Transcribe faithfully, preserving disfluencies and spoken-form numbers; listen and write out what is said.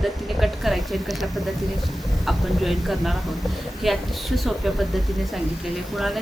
पद्धतीने कट करायचे आणि कशा पद्धतीने आपण जॉईन करणार आहोत हे अतिशय सोप्या पद्धतीने सांगितलेले आहे. कुणाला.